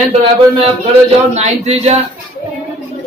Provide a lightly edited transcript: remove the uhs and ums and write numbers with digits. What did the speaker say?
बराबर में आप खड़े हो जाओ। 9 3 जा।